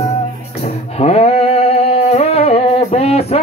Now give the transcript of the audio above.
हो।